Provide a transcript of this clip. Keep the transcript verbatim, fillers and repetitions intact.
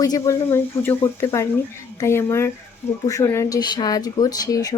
ওই যে বললাম আমি পুজো করতে পারিনি, তাই আমার গোপুসোনার যে সাজগোজ সেই সব।